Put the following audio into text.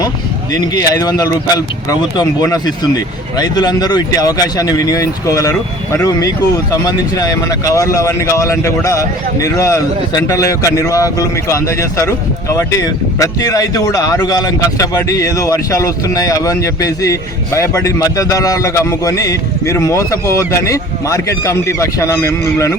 దీనికి 500 రూపాయలు ప్రభుత్వం బోనస్ ఇస్తుంది. రైతులందరూ ఇట్టి అవకాశాన్ని వినియోగించుకోగలరు. మరియు మీకు సంబంధించిన ఏమైనా కవర్లు అవన్నీ కావాలంటే కూడా సెంటర్ల యొక్క నిర్వాహకులు మీకు అందజేస్తారు. కాబట్టి ప్రతి రైతు కూడా ఆరుగాలం కష్టపడి ఏదో వర్షాలు వస్తున్నాయి అవని చెప్పేసి భయపడి మధ్య ధరలకు అమ్ముకొని మీరు మోసపోవద్దని మార్కెట్ కమిటీ పక్షాన మేము మిమ్మల్ని.